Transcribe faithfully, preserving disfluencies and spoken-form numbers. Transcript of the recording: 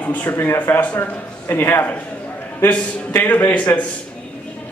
From stripping that fastener, and you have it. This database that's